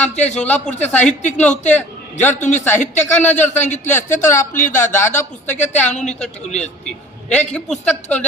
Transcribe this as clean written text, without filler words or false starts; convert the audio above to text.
आमचे सोलापूरचे साहित्यिक नव्हते. जर तुम्ही साहित्यिकांना जर सांगितले असते तर आपली 10-10 पुस्तके ते आणून इथं ठेवली असती. एकही पुस्तक ठेवले.